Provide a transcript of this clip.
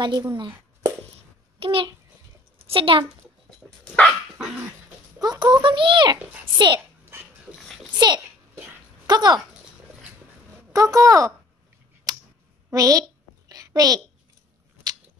Baliw na. Come here. Sit down. Coco, come here. Sit. Sit. Coco. Coco. Wait. Wait.